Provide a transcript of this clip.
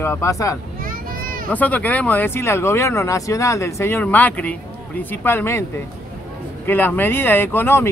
Va a pasar. Nosotros queremos decirle al gobierno nacional del señor Macri, principalmente, que las medidas económicas